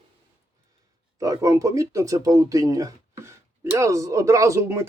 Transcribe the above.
Так, вам помітно це паутиння? Я одразу вмикаю.